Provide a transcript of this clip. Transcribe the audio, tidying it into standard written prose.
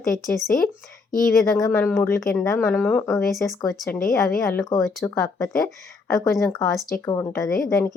తెచ్చేసి ఈ విధంగా మనం ముడుల కింద మనము వేసేసుకోవచ్చండి. అవి అల్లుకోవచ్చు. కాకపోతే అవి కొంచెం కాస్ట్ ఎక్కువ ఉంటుంది. దానికి.